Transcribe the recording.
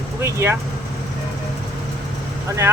પૂગી ગયા અને.